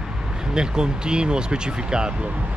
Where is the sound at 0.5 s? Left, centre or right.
Centre.